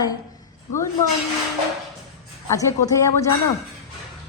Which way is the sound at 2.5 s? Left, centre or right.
Centre.